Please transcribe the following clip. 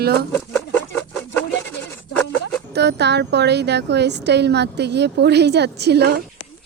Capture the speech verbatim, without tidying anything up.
তো তারপরেই দেখো স্টাইল মারতে গিয়ে পড়েই যাচ্ছিল।